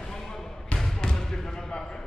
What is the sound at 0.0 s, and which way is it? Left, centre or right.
Basketball bounce, centre.